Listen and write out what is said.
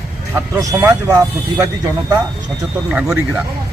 ছাত্র সমাজ বা প্রতিবাদী জনতা, সচেতন নাগরিকরা।